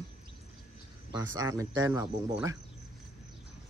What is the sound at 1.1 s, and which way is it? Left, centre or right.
Speech, centre.